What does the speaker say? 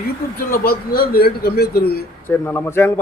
YouTube சேனலில் பார்த்துருந்தா இந்த ரேட்டு கம்மியாக தருது. சரிண்ணா, நம்ம சேனல்.